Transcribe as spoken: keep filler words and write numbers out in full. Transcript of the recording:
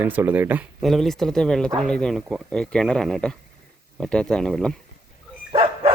ഉള്ളത് കേട്ടോ. നിലവിൽ ഈ സ്ഥലത്തെ വെള്ളത്തിനുള്ള ഇതാണ്, കൊ- ഏ, കിണറാണ് കേട്ടോ, പറ്റാത്തതാണ് വെള്ളം.